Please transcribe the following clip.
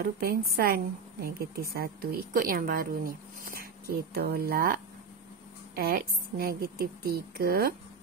Baru pengsan. Negatif 1. Ikut yang baru ni. Okey, tolak X negatif 3.